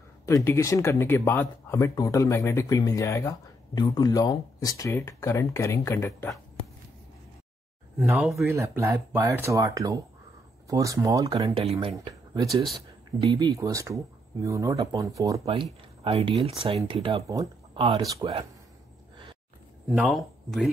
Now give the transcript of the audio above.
तो integration करने के बाद हमें total magnetic field मिल जाएगा due to long straight current carrying conductor. Now we will apply Biot-Savart law for small current element, which is dB equals to mu naught upon 4 pi IDL sin theta upon r square. Now we'll